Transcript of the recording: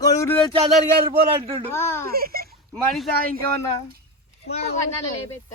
కొడుకులు తెచ్చి అందరి గారి పోలు అంటుండు. మనిషా ఇంకేమన్నా?